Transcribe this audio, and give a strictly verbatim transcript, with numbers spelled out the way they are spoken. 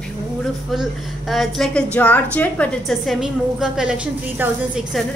Beautiful. Uh, it's like a georgette, but it's a semi muga collection, three thousand six hundred.